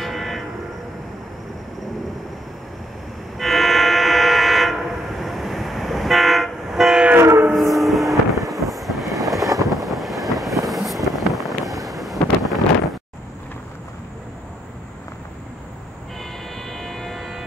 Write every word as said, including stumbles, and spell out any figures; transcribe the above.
(no speech)